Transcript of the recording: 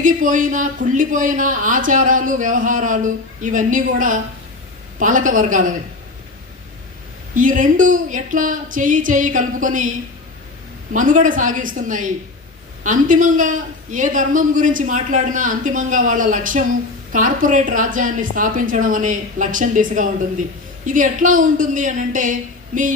చిరిగిపోయిన కుళ్ళిపోయిన ఆచారాలు, వ్యవహారాలు ఇవన్నీ కూడా పాలక వర్గాలవే. ఈ రెండు ఎట్లా చేయి చేయి కలుపుకొని మనుగడ సాగిస్తున్నాయి? అంతిమంగా ఏ ధర్మం గురించి మాట్లాడినా అంతిమంగా వాళ్ళ లక్ష్యం కార్పొరేట్ రాజ్యాన్ని స్థాపించడం అనే లక్ష్యం దిశగా ఉంటుంది. ఇది ఎట్లా ఉంటుంది అని అంటే మీ